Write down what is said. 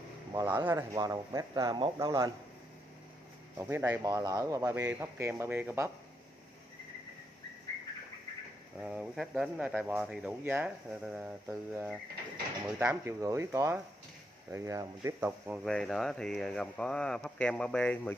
Bò lỡ hết rồi, bò là 1,1 m đấu lên. Còn phía đây bò lỡ và 3B pháp kem 3B cơ bắp. Quý khách đến trại bò thì đủ giá từ 18,5 triệu có. Rồi mình tiếp tục về nữa thì gồm có pháp kem 3B.